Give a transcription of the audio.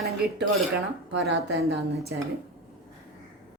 ആണെങ്കിൽ ഇട്ട് കൊടുക്കണം. പോരാത്ത എന്താണെന്ന് വെച്ചാൽ.